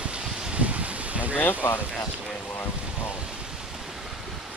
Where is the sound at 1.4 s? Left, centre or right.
Left.